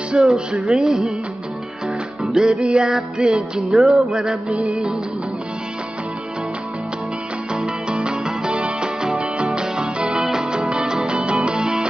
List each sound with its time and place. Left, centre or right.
0.1 s music: centre
2.2 s music: centre
3.7 s music: centre
4.6 s music: right
7.5 s music: centre